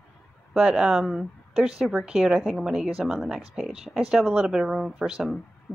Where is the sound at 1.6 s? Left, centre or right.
Centre.